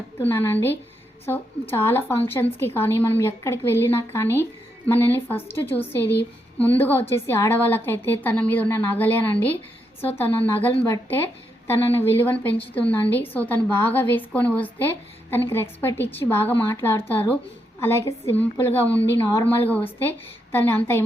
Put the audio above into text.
చెప్తున్నానండి. సో చాలా ఫంక్షన్స్కి కానీ మనం ఎక్కడికి వెళ్ళినా కానీ మనల్ని ఫస్ట్ చూసేది ముందుగా వచ్చేసి ఆడవాళ్ళకైతే తన మీద ఉన్న నగలేనండి. సో తన నగలను బట్టే తనను విలువను పెంచుతుందండి. సో తను బాగా వేసుకొని వస్తే తనకి రెస్పెక్ట్ ఇచ్చి బాగా మాట్లాడతారు. అలాగే సింపుల్గా ఉండి నార్మల్గా వస్తే తను అంత.